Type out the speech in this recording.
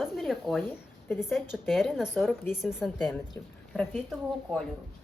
Розмір якої 54 на 48 см, графітового кольору.